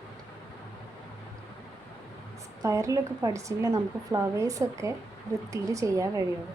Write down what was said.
സ്പൈറലൊക്കെ പഠിച്ചെങ്കിലേ നമുക്ക് ഫ്ലവേഴ്സൊക്കെ വൃത്തിയിൽ ചെയ്യാൻ കഴിയുള്ളൂ.